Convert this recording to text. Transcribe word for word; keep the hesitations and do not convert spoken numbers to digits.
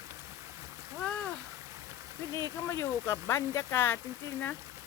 ว้าว พี่นีก็มาอยู่กับบรรยากาศจริงๆนะ